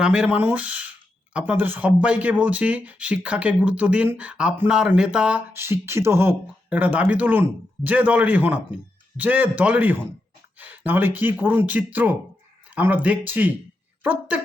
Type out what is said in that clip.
গ্রামের মানুষ, আপনাদের সবাইকে বলছি, শিক্ষাকে গুরুত্ব দিন। আপনার নেতা শিক্ষিত হোক, এটা দাবি তুলুন, যে দলেরই হন আপনি, যে দলেরই হন। নাহলে কি করুন চিত্র আমরা দেখছি প্রত্যেক।